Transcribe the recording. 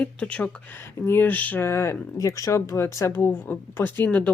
Ниточок, ніж якщо б це був постійно.